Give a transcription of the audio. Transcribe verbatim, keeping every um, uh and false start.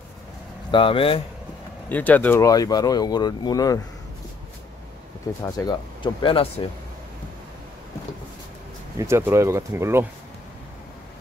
그 다음에 일자 드라이버로 요거를 문을 이렇게 다 제가 좀 빼놨어요. 일자 드라이버 같은 걸로.